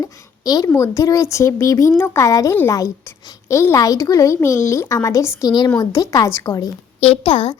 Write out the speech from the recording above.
এর মধ্যে রয়েছে বিভিন্ন কালারের লাইট। এই লাইটগুলোই মেনলি আমাদের স্কিনের মধ্যে কাজ করে। এটা।